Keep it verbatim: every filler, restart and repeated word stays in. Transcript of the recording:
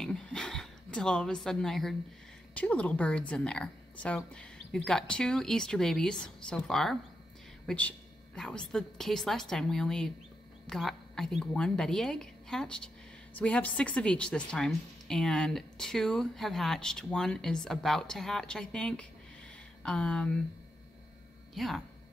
Until all of a sudden I heard two little birds in there. So we've got two Easter babies so far, which that was the case last time. We only got, I think, one Betty egg hatched. So we have six of each this time, and two have hatched. One is about to hatch, I think. Um, yeah.